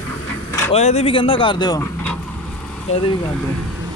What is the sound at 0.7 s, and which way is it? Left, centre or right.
Speech, centre.